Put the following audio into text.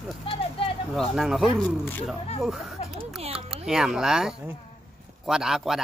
Rŏ năng nă hur, rŏ. Hiam lah. Quá đã, quá đã.